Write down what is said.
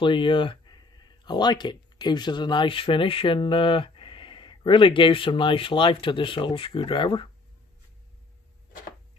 I like it. Gives it a nice finish and really gave some nice life to this old screwdriver.